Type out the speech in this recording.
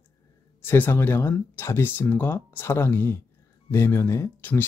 세상을 향한 자비심과 사랑이 내면의 중심.